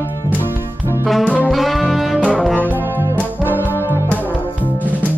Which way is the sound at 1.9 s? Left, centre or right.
Centre.